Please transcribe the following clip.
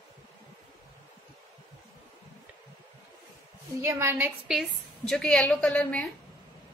ये हमारा next piece जो कि येलो कलर में है।